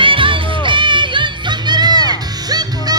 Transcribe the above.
윤석열을.